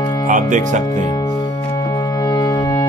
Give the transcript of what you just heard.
आप देख सकते हैं।